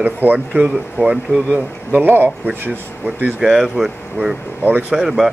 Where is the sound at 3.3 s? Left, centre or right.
Centre.